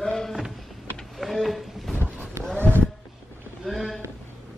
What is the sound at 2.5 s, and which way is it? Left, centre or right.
Vehicle, right.